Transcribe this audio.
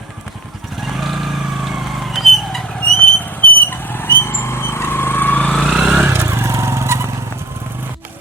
(no speech)